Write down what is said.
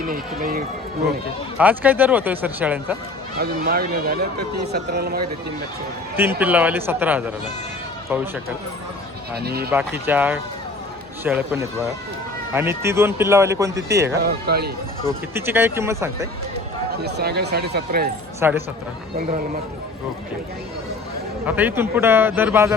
नाही, तिला एक दोन आहे. ओके, आज काय दर होतोय सर शेळ्यांचा? अजून मागण्या झाल्या तर ती 17ला मागते, तीन लक्ष. तीन पिल्लावाली 17,000ला पाहू शकाल. आणि बाकीच्या शेळ्या पण आहेत बघा. आणि ती दोन पिल्लावाली कोणती, ती आहे का? काळी. ओके, तिची काय किंमत सांगताय? ती सांगायला 17.5 आहे. 17.5. 15ला मागते. ओके, आता इथून पुढं दर बाजार.